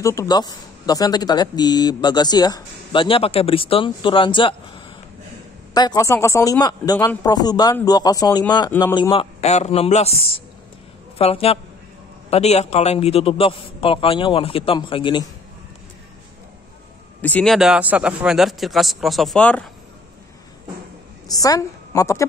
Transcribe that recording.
Tutup doff. Doffnya nanti kita lihat di bagasi ya. Bannya pakai Bridgestone Turanza T005 dengan profil ban 205 65 R16. Velgnya tadi ya, kaleng ditutup doff, kalau kalengnya warna hitam kayak gini. Di sini ada set fender ciri khas crossover. Sen motornya.